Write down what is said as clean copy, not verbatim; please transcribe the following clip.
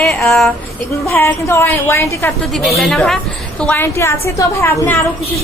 এগুলো ভাইয়া কিন্তু ওয়ারেন্টি কার্ড তো দিবেন, তাই না ভাইয়া? তো ওয়ারেন্টি আছে। তো ভাই, আপনি আরো কিছু।